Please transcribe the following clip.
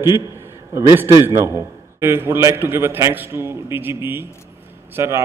की वेस्टेज न हो। I would like to give a thanks to DGBE. Sir,